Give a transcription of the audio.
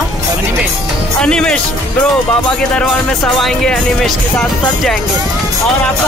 Animesh. Animesh bro, बाबा के दरबार में सब आएंगे, अनिमेश के साथ सब जाएंगे। और आपका?